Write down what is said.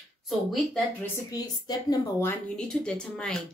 So with that recipe, step number one, you need to determine